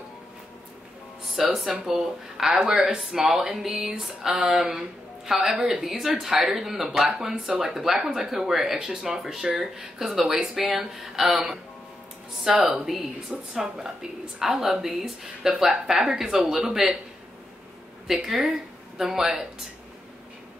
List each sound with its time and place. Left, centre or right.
1.3 s speech: centre
12.5 s speech: centre
18.0 s speech: centre